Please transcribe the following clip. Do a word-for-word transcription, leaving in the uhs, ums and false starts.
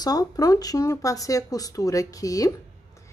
Só prontinho, passei a costura aqui.